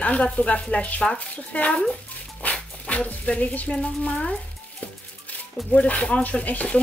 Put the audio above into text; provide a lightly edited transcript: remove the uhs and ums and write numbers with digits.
Ansatz sogar vielleicht schwarz zu färben. Aber das überlege ich mir nochmal. Obwohl das Braun schon echt dunkel